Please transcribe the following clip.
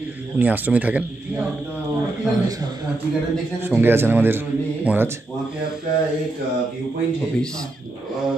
উনি আশ্রমে থাকেন। সঙ্গে আছেন আমাদের মহারাজ। অফিস।